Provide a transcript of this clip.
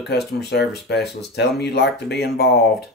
A customer service specialist. Tell them you'd like to be involved.